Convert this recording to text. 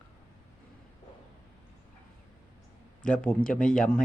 และผมจะไม่ย้ำให้